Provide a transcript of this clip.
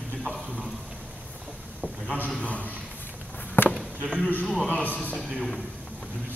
Du département, la Grange Blanche, qui a vu le jour avant la CCPO, en